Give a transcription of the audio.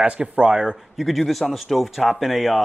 Basket fryer. You could do this on the stovetop in a